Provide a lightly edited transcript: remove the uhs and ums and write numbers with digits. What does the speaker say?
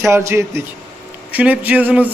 Tercih ettik. QNAP cihazımız.